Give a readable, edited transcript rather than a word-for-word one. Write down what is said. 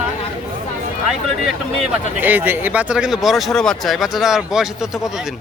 High কোয়ালিটির একটা মেয়ে বাচ্চা দেখেন। এই যে এই বাচ্চাটা কিন্তু বড় সড়ো বাচ্চা। এই বাচ্চাটার বয়সের তথ্য কতদিন?